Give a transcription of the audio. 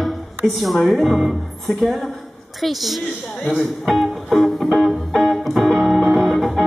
Et s'il y en a une, c'est qu'elle triche. Bien vu.